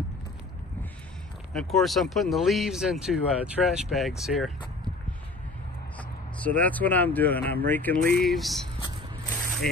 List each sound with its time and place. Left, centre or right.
1.5 s speech: centre
5.9 s speech: centre
9.3 s spray: centre